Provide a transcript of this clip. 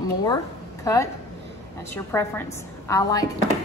More cut, that's your preference. I like